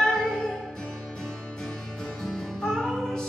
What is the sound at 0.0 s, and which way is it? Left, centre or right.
Music, centre.